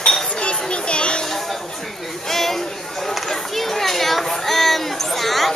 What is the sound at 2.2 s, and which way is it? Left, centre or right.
Chatter, centre.